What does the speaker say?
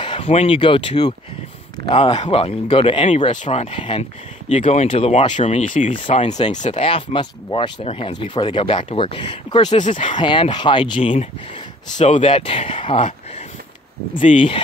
When you go to, you can go to any restaurant and you go into the washroom and you see these signs saying staff must wash their hands before they go back to work. Of course, this is hand hygiene so that the